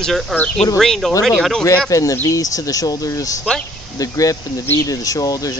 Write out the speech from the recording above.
Are ingrained already. I don't have and the V's to the shoulders. What? The grip and the V to the shoulders.